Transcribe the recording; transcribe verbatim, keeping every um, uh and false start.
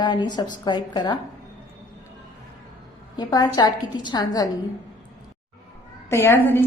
आणि सबस्क्राईब करा. हे पहा, चाट किती छान झाली, तयार झाली.